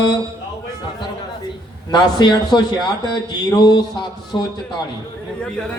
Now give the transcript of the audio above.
79866 0744۔